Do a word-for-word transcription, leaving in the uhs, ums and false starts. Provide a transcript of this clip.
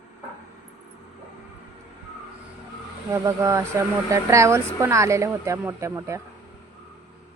ह्या बघा, अशा मोठ्या ट्रॅव्हल्स पण आलेल्या होत्या मोठ्या मोठ्या.